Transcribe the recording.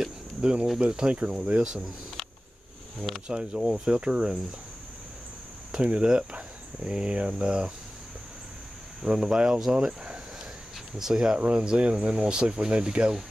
Doing a little bit of tinkering with this, and I'm going to change the oil filter and tune it up and run the valves on it and see how it runs in, and then we'll see if we need to go.